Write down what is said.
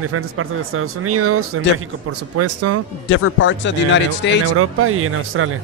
Diferentes partes de Estados Unidos, en México, por supuesto, Different parts of the United States, en Europa y en Australia.